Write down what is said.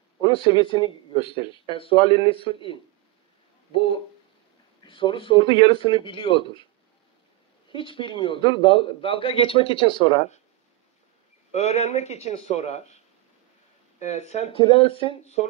Onun seviyesini gösterir. El suali nisful ilm. Bu soru sordu, yarısını biliyordur. Hiç bilmiyordur. Dalga geçmek için sorar. Öğrenmek için sorar. Sen trensin, soru.